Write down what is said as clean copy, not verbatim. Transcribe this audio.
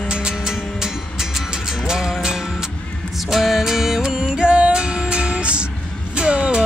121 guns. Throw.